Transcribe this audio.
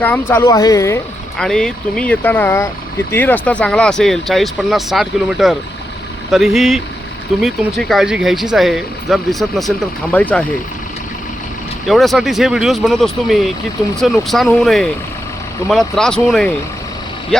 काम चालू आहे आणि तुम्ही येताना कितीही रस्ता चांगला असेल, 40, 50, 60 किलोमीटर, तरीही तुम्ही तुमची काळजी घ्यायचीच आहे. जर दिसत नसेल तर थांबायचं आहे. एवढ्यासाठीच हे व्हिडिओज बनवत असतो मी की तुमचं नुकसान होऊ नये, तुम्हाला त्रास होऊ नये. या.